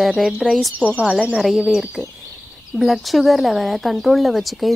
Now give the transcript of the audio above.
Red rice போகால நிறையவே இருக்குது. Blood sugar லெவலை கண்ட்ரோலில் வச்சுக்க.